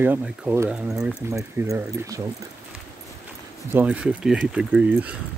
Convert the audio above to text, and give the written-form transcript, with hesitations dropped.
I got my coat on and everything. My feet are already soaked. It's only 58 degrees.